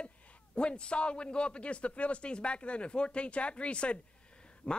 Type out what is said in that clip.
When Saul wouldn't go up against the Philistines back in the 14th chapter, he said, my